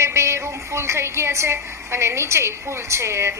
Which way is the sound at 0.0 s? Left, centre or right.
Right.